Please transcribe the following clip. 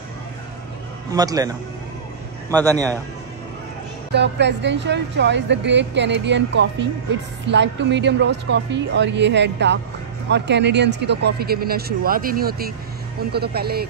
मत लेना, मज़ा नहीं आया। The Presidential Choice the Great Canadian Coffee, it's light to medium roast coffee और ये है डार्क। और कैनेडियंस की तो कॉफ़ी के बिना शुरुआत ही नहीं होती, उनको तो पहले।